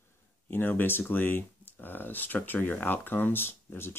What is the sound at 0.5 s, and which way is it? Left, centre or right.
Speech, left.